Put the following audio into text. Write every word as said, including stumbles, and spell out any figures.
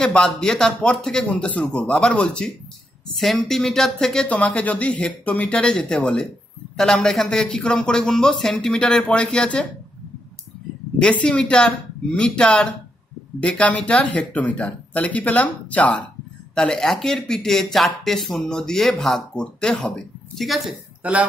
বাদ দিয়ে তারপর থেকে গুনতে শুরু করব। আবার বলছি, সেন্টিমিটার থেকে তোমাকে যদি হেক্টোমিটারে যেতে বলে, তাহলে আমরা এখান থেকে কী ক্রম করে গুনবো? সেন্টিমিটারের পরে কি আছে? Decimetre, metre, decametre, hectometre. তাহলে কি পেলাম? চার। তাহলে একের পিঠে চারটে শূন্য দিয়ে ভাগ করতে হবে, ঠিক আছে? তাহলে।